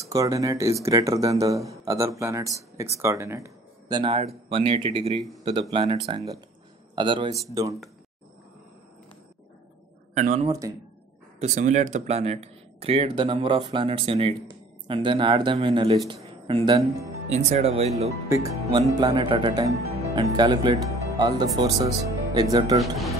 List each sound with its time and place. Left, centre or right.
0.0 s speech: centre
10.1 s speech: right
18.3 s speech: centre